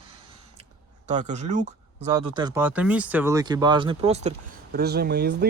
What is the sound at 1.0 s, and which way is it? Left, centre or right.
Speech, right.